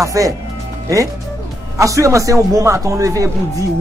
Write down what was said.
Fè? Hein? Asireman se yon bon maten w leve epi w di.